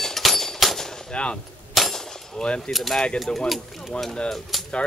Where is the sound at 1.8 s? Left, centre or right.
Centre.